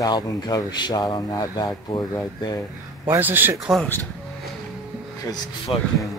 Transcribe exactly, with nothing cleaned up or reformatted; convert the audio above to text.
Album cover shot on that backboard right there. Why is this shit closed? Cause fucking.